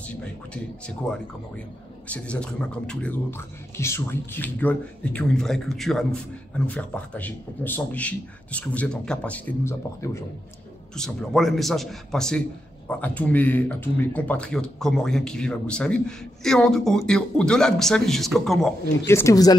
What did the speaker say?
On se dit, bah écoutez, c'est quoi les Comoriens? C'est des êtres humains comme tous les autres, qui sourient, qui rigolent et qui ont une vraie culture à nous faire partager. Donc on s'enrichit de ce que vous êtes en capacité de nous apporter aujourd'hui. Tout simplement. Voilà le message passé à tous mes compatriotes comoriens qui vivent à Goussainville et au-delà de Goussainville jusqu'aux Comores. Est-ce que vous allez